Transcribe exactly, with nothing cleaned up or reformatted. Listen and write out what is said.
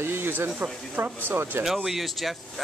Are you using props or jets? No, we use jet.